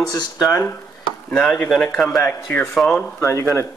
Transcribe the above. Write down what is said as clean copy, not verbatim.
Once it's done, now you're going to come back to your phone. Now you're going to